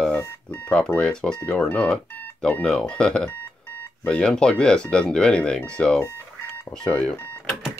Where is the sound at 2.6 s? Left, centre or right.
Centre.